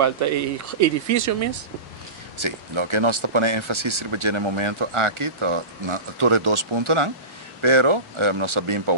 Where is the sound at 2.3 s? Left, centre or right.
Right.